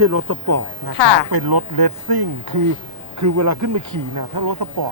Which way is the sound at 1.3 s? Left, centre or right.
Right.